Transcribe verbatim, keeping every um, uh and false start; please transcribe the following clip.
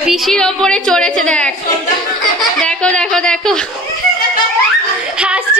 পিসির ওপরে চড়েছে, দেখ দেখো দেখো দেখো, হাসছে।